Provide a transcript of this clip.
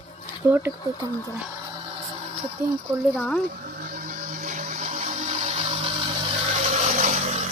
ரோட்டுக்கு போய் காமிக்கிறேன். சுற்றியும் கொள்ளு தான்.